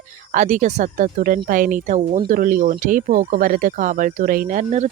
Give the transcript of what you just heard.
அதிக சத்தத்துடன் பயணித்த ஊந்துருளி ஒன்றை போக்குவரத்து காவல்துறையினர்.